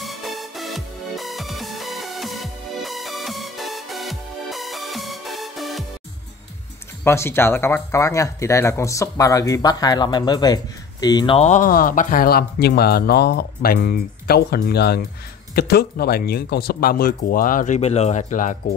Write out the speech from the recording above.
Vâng, xin chào tất cả các bác nha. Thì đây là con sub Baragi Bass 25 em mới về. Thì nó Bass 25 nhưng mà nó bằng cấu hình kích thước nó bằng những con sub 30 của JBL hoặc là của.